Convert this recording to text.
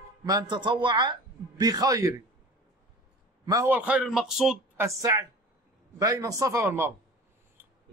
من تطوع بخير. ما هو الخير المقصود؟ السعي بين الصفا والمروة.